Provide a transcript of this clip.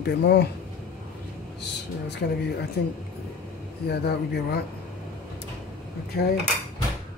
Bit more. So it's going to be, I think, yeah, that would be right. Okay.